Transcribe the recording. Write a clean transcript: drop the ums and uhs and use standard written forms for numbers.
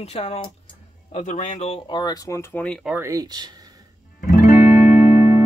Channel of the Randall RX120RH.